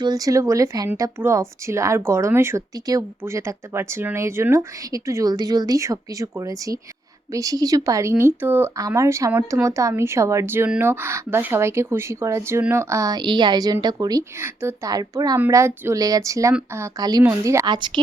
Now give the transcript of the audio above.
চলছিল বলে ফ্যানটা পুরো অফ ছিল, আর গরমে সত্যি কেউ বসে থাকতে পারছিল না, এই জন্য একটু জলদি জলদিই সব কিছু করেছি। বেশি কিছু পারিনি, তো আমার সামর্থ্য মতো আমি সবার জন্য বা সবাইকে খুশি করার জন্য এই আয়োজনটা করি। তো তারপর আমরা চলে গেছিলাম কালী মন্দির। আজকে।